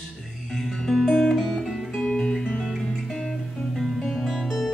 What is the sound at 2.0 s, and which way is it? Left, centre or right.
Guitar, centre.